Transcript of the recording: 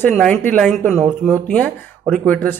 से 90 लाइन तो नॉर्थ में होती हैं और इक्वेटर।